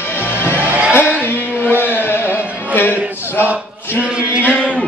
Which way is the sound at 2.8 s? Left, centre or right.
Left.